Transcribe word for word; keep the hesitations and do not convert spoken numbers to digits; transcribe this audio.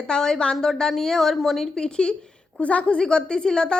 তা ওই বান্দরটা নিয়ে ওর মনির পিঠি খুশাখুশি করতেছিল। তা।